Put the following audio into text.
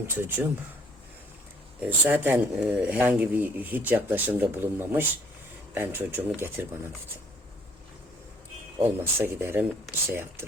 Çocuğum zaten herhangi bir hiç yaklaşımda bulunmamış. Ben çocuğumu getir bana dedim. Olmazsa giderim şey yaptırırım.